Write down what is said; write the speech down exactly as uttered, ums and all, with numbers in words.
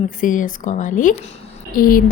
Mixie చేసుకోవాలి. ఈ.